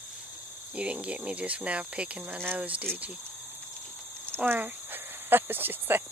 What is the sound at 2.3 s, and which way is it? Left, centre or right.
Speech, right.